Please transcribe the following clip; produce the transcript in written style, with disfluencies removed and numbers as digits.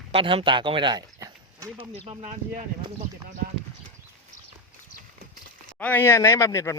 ปั้นทำตาก็ไม่ได้ อันนี้บำเหน็จบำนาญเฮียเนี่ยมาดูบำเหน็จบำนาญ ว่าไงเฮียไหนบำเหน็จบำ